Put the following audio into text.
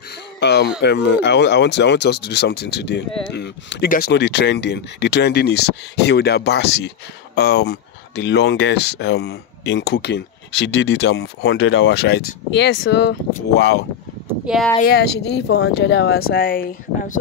I want us to do something today. Yeah. You guys know the trending. The trending is Hilda Baci, the longest in cooking. She did it 100 hours, right? Yes, so. Wow. Yeah, she did it for 100 hours. I'm so